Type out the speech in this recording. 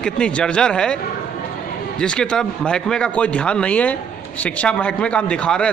कितनी जर्जर है, जिसकी तरफ महकमे का कोई ध्यान नहीं है। शिक्षा महकमे का हम दिखा रहे हैं।